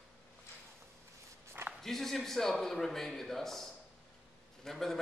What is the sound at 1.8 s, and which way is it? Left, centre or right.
A man's voice, centre.